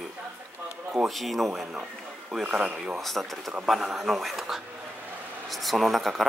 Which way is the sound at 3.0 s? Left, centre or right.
Centre.